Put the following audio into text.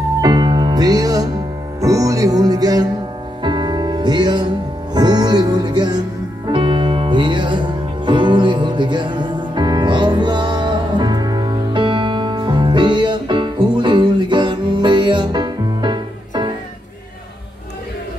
Be a hooligan. Be a hooligan. Be a hooligan of love. Be a hooligan. Be a.